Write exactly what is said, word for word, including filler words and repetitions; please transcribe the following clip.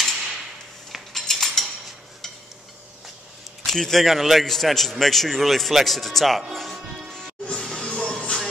Key thing on the leg extensions, make sure you really flex at the top.